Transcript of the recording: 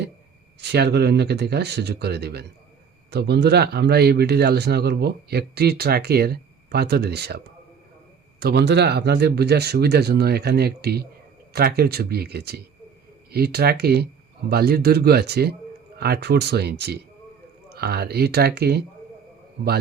Share করে অন্যকে দেখার সুযোগ করে দেবেন। তো বন্ধুরা, আমরা এই ভিডিওতে আলোচনা করব একটি ট্রাকের পাথরের হিসাব। তো বন্ধুরা, আপনাদের বোঝার সুবিধার জন্য এখানে একটি ট্রাকের ছবি এঁকেছি। এই ট্রাকে বালির দৈর্ঘ্য আছে 8 ফুট 6 ইঞ্চি, আর এই ট্রাকে।